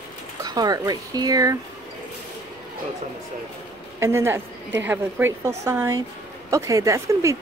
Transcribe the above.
Cart right here. Oh, it's on the side. And then that they have a grateful sign. Okay, that's going to be